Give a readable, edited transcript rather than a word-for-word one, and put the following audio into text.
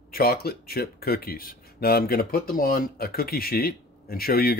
Chocolate chip cookies. Now I'm going to put them on a cookie sheet and show you.